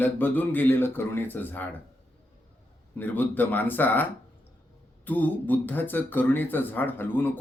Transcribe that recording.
लदबदून गेलेलं करुणेचं झाड. निर्बुद्ध माणसा, तू बुद्धाचं करुणेचं झाड हलवू नको.